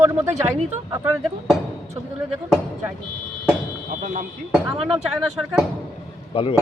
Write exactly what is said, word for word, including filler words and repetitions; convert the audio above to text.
ওর মধ্যে যায়নি তো, আপনারা দেখুন, ছবি তুলে দেখুন, যায়নি। আপনার নাম কি? আমার নাম চায়না সরকার। বালুরঘাট।